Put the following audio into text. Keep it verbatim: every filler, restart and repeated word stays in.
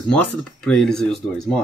Mostra pra eles aí os dois, mostra.